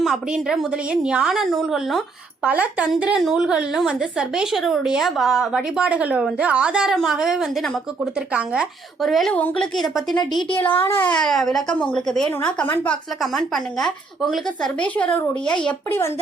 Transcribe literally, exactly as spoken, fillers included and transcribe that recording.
அப்படின்ற முதலிய ஞான நூல்களிலும் பல தந்திர நூல்களிலும் வந்து சர்வேஸ்வரருடைய வ- வழிபாடுகளை வந்து ஆதாரமாகவே வந்து நமக்கு கொடுத்துருக்காங்க. ஒருவேளை உங்களுக்கு இதை பற்றின டீட்டெயிலான விளக்கம் உங்களுக்கு வேணும்னா கமெண்ட் பாக்ஸில் கமெண்ட் பண்ணுங்க. உங்களுக்கு சர்வேஸ்வரருடைய எப்படி வந்து.